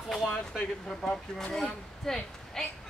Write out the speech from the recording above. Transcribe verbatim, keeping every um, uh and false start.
Vol aansteken voor een papje maar aan. Twee, één.